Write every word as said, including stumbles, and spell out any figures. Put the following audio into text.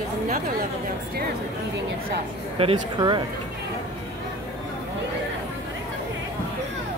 There's another level downstairs with eating and shopping. That is correct.